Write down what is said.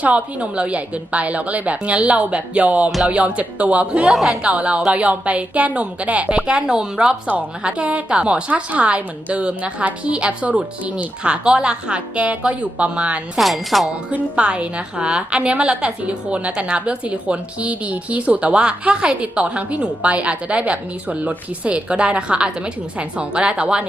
ชอบที่นมเราใหญ่เกินไปเราก็เลยแบบงั้นเราแบบยอมเรายอมเจ็บตัวเพื่อแฟนเก่าเราเรายอมไปแก้นมก็ได้ไปแก้นมรอบ2นะคะ แก้กับหมอชาติชายเหมือนเดิมนะคะ ที่ Absolute Clinic ค่ะ ก็ราคาแก้ก็อยู่ประมาณ120,000ขึ้นไปนะคะ อันเนี้ยมันแล้วแต่ซิลิโคนนะแต่นับเลือกซิลิโคนที่ดีที่สุดแต่ว่าถ้าใครติดต่อทางพี่หนูไปอาจจะได้แบบมีส่วนลดพิเศษก็ได้นะคะ อาจจะไม่ถึง120,000ก็ได้แต่ว่าอัน